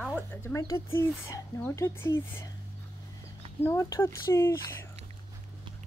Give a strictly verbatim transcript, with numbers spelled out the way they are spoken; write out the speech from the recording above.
Oh, those are my tootsies. No tootsies. No tootsies.